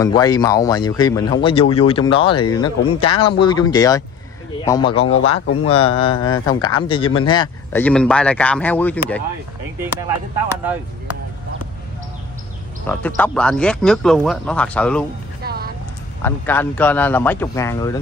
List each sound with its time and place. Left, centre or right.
0.0 s speech: centre
12.8 s speech: centre
15.4 s a sound: right
16.2 s speech: centre